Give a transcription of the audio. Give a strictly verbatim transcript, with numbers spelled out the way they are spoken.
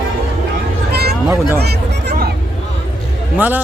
मागून जावा मला.